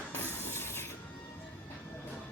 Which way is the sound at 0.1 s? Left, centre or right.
Left.